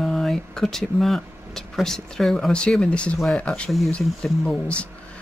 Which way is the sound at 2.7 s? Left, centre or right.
Centre.